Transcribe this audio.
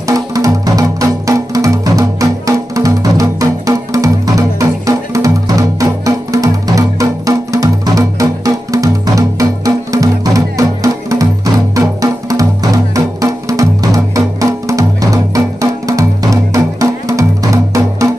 (no speech)